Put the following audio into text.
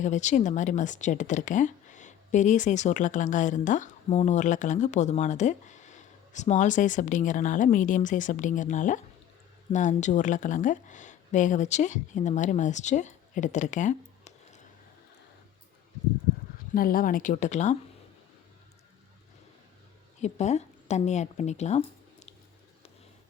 வச்சு இந்த மாதிரி மசிச்சு எடுத்திருக்கேன். பெரிய சைஸ் உருளைக்கிழங்காக இருந்தால் 3 உருளைக்கிழங்கு போதுமானது. ஸ்மால் சைஸ் அப்படிங்கிறனால, மீடியம் சைஸ் அப்படிங்கிறனால நான் 5 உருளைக்கிழங்கு வேக வச்சு இந்த மாதிரி மசிச்சு எடுத்திருக்கேன். நல்லா வணக்கி விட்டுக்கலாம். இப்போ தண்ணி ஆட் பண்ணிக்கலாம்.